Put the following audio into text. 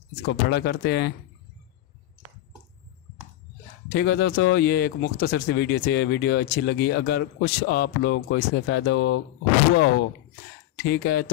इसको बड़ा करते हैं। ठीक है दोस्तों, ये एक मुख्तसर सी वीडियो थी, वीडियो अच्छी लगी। अगर कुछ आप लोगों को इससे फ़ायदा हुआ हो, ठीक है।